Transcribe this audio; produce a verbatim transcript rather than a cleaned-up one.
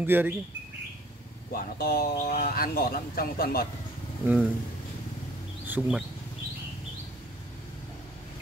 Kia đấy chứ. Quả nó to ăn ngọt lắm, trong toàn mật. Ừ. Sung mật.